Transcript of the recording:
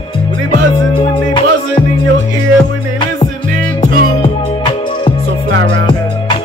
When they buzzing in your ear, when they listening to. So fly around here.